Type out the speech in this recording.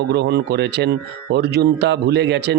গ্রহণ করেছেন, অর্জুন তা ভুলে গেছেন।